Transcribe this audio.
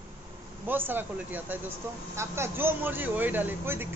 बहुत सारा क्वालिटी आता है दोस्तों, आपका जो मर्जी वही डालिए, कोई दिक्कत।